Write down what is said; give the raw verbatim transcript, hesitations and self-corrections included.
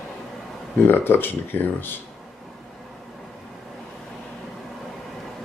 You're not touching the canvas.